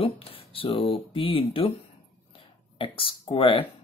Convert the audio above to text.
So p into x square.